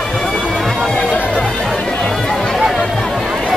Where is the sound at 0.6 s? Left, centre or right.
Centre.